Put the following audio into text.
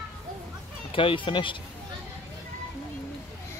Okay, you finished?